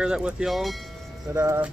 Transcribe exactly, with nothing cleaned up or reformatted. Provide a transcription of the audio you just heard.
That with y'all. But uh,